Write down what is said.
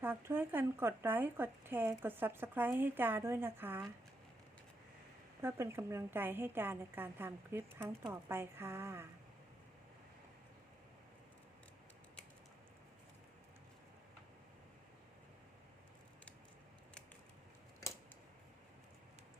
ฝากช่วยกันกดไลค์ กดแชร์ กด Subscribe ให้จาด้วยนะคะ เพื่อเป็นกำลังใจให้จาในการทำคลิปครั้งต่อไปค่ะ